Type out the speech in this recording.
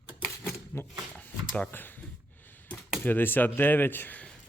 Ну, так. 59.